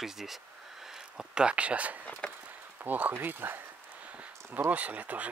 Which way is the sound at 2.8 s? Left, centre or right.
Right.